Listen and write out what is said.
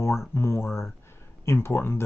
more important.